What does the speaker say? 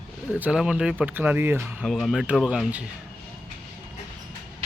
चला मंडळी, पटकन आधी हा बघा मेट्रो बघा आमची.